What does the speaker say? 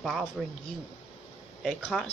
Bothering you. It